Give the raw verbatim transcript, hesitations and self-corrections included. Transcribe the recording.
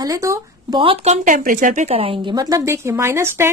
पहले तो बहुत कम टेम्परेचर पे कराएंगे, मतलब देखिए माइनस टेन।